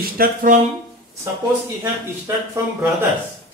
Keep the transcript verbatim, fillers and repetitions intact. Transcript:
Start from, suppose you have start from brothers.